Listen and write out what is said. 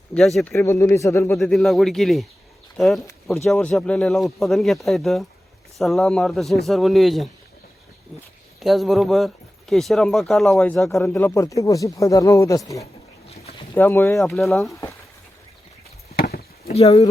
ज्या शेतकरी बंधूंनी सदन पद्धतीने लागवड केली तर पुढच्या वर्षी आपल्याला याला उत्पादन घेता येतं. सल्ला, मार्गदर्शन, सर्व नियोजन. त्याचबरोबर केशर आंबा का लावायचा? कारण त्याला प्रत्येक वर्षी फळधारणा होत असते. त्यामुळे आपल्याला ज्यावेळी.